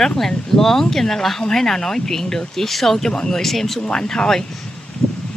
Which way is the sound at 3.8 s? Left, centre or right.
Centre.